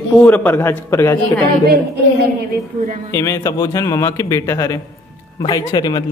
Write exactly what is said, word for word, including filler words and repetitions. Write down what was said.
पूरा परघाज परघाज के टाइम के हरे। एमे सबो झन ममा के बेटा हरे, भाई छरे मतलब।